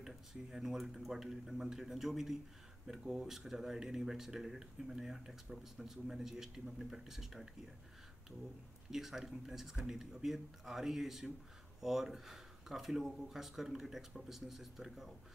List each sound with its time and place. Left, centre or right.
0.0 s speech: centre
8.9 s speech: centre